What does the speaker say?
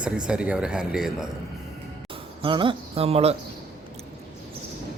സർവീസായിരിക്കും അവർ handle ചെയ്യുന്നത്. ആണ് നമ്മൾ.